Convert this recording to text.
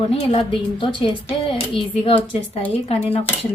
ఇలా దీంతో చేస్తే ఈజీగా వచ్చేస్తాయి. కానీ నాకు చిన్న